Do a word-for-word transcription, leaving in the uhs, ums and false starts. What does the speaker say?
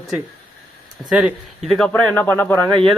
சரி, இதுக்கப்புறம் என்ன பண்ண போறாங்க, ஏது?